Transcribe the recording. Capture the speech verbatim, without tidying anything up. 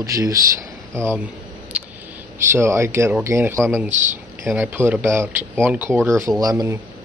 Juice. Um, so I get organic lemons, and I put about one quarter of a lemon.